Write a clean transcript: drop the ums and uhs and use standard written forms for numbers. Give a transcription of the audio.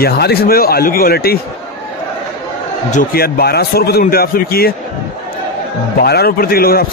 यहाँ देख सकते हो आलू की क्वालिटी जो कि यार 1200 रुपये क्विंटल आपसे बिकी है, 12 रुपये प्रति किलो।